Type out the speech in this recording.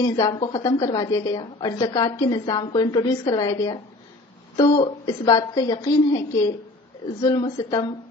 निज़ाम को ख़त्म करवा दिया गया और ज़कात के निज़ाम को इंट्रोड्यूस करवाया गया, तो इस बात का यकीन है कि जुल्म सितम।